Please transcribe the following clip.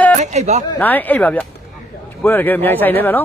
8ပါ 9-8ပါဗျ။ပွဲတကယ်မြိုင်ဆိုင်နေမယ်နော်။